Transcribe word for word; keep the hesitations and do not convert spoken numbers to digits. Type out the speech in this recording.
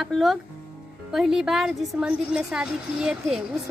आप लोग पहली बार जिस मंदिर में शादी किए थे उस।